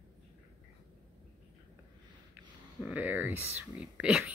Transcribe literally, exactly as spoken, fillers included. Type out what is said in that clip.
Very sweet baby.